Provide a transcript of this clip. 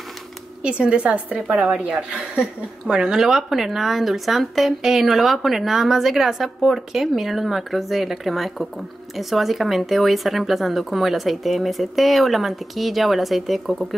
Hice un desastre para variar. Bueno, no le voy a poner nada de endulzante, no le voy a poner nada más de grasa porque miren los macros de la crema de coco. Eso básicamente hoy está reemplazando como el aceite MCT o la mantequilla o el aceite de coco que